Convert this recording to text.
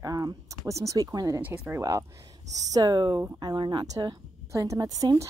with some sweet corn that didn't taste very well. So I learned not to plant them at the same